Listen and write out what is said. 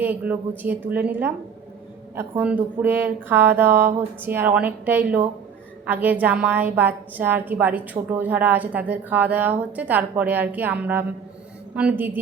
এগুলো গুছিয়ে তুলে নিলাম। এখন দুপুরের খাওয়া দাওয়া হচ্ছে, আর অনেকটাই লোক, আগে জামাই বাচ্চা আর কি বাড়ির ছোটো যারা আছে তাদের খাওয়া দাওয়া হচ্ছে, তারপরে আর কি আমরা মানে দিদি।